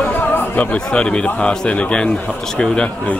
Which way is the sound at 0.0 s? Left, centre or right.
Left.